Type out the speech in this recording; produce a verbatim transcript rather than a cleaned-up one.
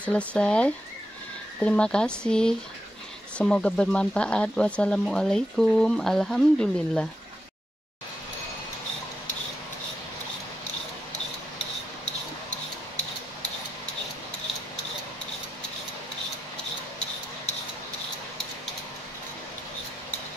Selesai. Terima kasih. Semoga bermanfaat. Wassalamualaikum. Alhamdulillah.